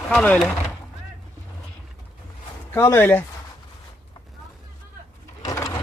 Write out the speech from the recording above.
Kal öyle. Kal öyle.